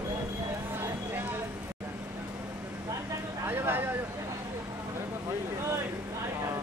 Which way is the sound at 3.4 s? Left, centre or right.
Right.